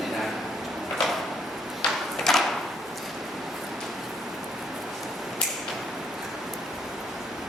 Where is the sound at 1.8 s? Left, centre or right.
Centre.